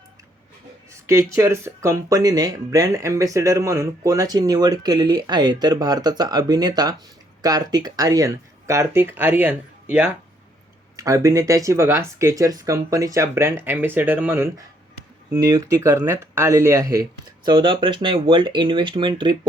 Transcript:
Skechers कंपनीने brand ambassador म्हणून कोणाची निवड केलेली आहे? तर भारताचा अभिनेता कार्तिक आर्यन. कार्तिक आर्यन या अभिनेत्याची बघा स्केचर्स कंपनीच्या ब्रँड अँबॅसेडर म्हणून नियुक्ती करण्यात आलेली आहे. 14वा प्रश्न आहे, world investment report.